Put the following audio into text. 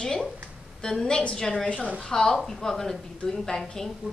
The next generation of how people are going to be doing banking will